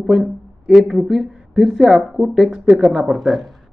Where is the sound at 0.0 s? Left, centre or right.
Centre.